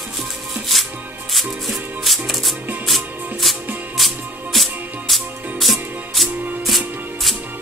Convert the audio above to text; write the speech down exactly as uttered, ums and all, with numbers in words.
(no speech)